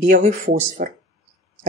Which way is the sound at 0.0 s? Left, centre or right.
Right.